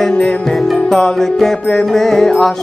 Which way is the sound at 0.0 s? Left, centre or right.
Centre.